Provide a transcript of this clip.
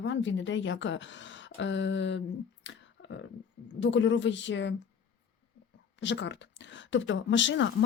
Він іде як двокольоровий жакард. Тобто машина.